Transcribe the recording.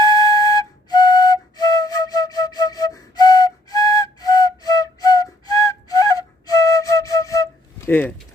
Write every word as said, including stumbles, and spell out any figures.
예.